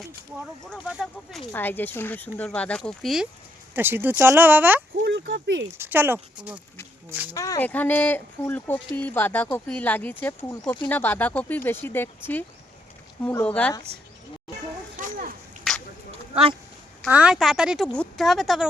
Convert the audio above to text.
বড় বড় বাঁধাকপি। এই যে সুন্দর সুন্দর বাঁধাকপি। তো সিধু চলো বাবা, ফুলকপি। চলো। এখানে ফুলকপি বাঁধাকপি লাগিয়েছে, ফুলকপি না বাঁধাকপি বেশি দেখছি। মূলো গাছ। আয় আয় তাড়াতাড়ি একটু ঘুরতে হবে তারপর।